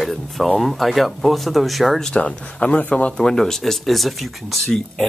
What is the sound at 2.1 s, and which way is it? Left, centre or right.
Speech, left.